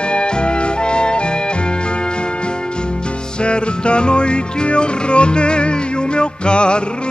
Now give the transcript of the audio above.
Certa noite eu rodei o meu carro.